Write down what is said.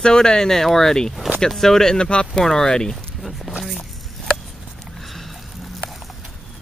Soda in it already. It's got soda in the popcorn already. How about some rice?